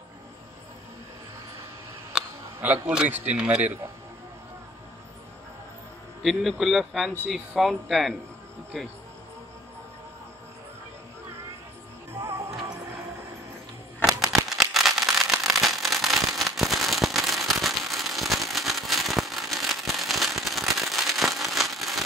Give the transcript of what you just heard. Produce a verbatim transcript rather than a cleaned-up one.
நல்லா கூல்ட்ரிங்க்ஸ் டின் மாதிரி இருக்கும். டின்னுக்குள்ள fancy fountain. Okay.